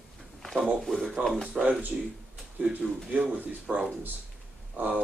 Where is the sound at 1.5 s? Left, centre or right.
Right.